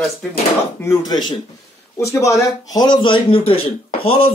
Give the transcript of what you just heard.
Parasitic mode of nutrition. उसके बाद है होलोजोइक न्यूट्रिशन।